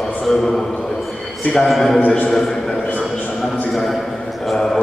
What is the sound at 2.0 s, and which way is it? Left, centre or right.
Speech, left.